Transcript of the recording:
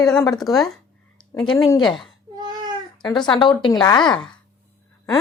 தான் படுத்துக்குவேன். இன்னைக்கு என்ன இங்கே ரெண்டும் சண்டை விட்டிங்களா?